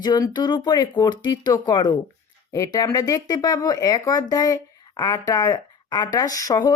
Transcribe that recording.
জন্তুর উপরে কর্তৃত্ব করো। এটা আমরা দেখতে পাবো 1 অধ্যায় 28 সহ।